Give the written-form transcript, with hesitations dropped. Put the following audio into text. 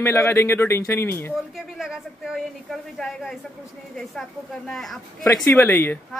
में लगा देंगे तो टेंशन ही नहीं है। खोल के भी लगा सकते हो, ये निकल भी जाएगा, ऐसा कुछ नहीं, जैसा आपको करना है। आपके फ्लेक्सिबल है ये। हाँ।